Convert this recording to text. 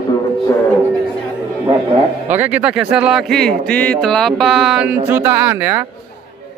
Oke, kita geser lagi di 8 jutaan ya.